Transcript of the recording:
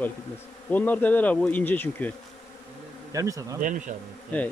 Fark etmez. Onlar deler abi, o ince çünkü. Gelmiş zaten abi. Gelmiş abi. He.